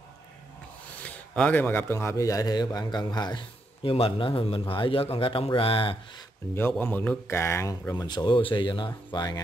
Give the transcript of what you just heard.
Đó, khi mà gặp trường hợp như vậy thì các bạn cần phải, như mình đó, thì mình phải vớt con cá trống ra, mình nhốt ở mực nước cạn, rồi mình sủi oxy cho nó vài ngày.